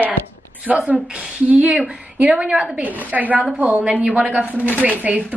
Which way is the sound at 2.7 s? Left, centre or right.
Right.